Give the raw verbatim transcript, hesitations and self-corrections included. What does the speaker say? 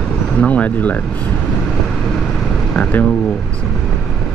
Não é de L E D. É, tem o...